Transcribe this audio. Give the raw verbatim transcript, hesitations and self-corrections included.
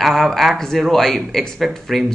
I have A C zero, I expect frame.